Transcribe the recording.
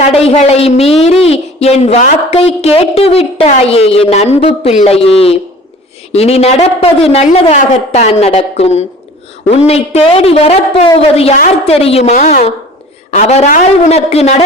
தடைகளை மீறி என் வாக்கை கேட்டுவிட்டாயே என் அன்பு பிள்ளையே. இனி நடப்பது நல்லதாகத்தான் நடக்கும். உன்னை தேடி வரப்போவது யார் தெரியுமா? அவரால் உனக்கு.